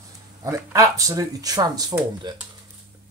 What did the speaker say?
And it absolutely transformed it.